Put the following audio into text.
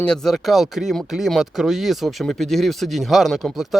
Дзеркал, клімат, круїз, в общем, і підігрів сидінь. Гарна комплектація.